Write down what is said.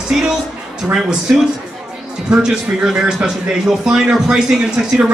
Tuxedos to rent with suits to purchase for your very special day. You'll find our pricing and tuxedo.